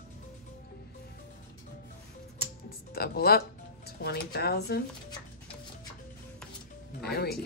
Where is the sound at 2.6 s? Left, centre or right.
Left.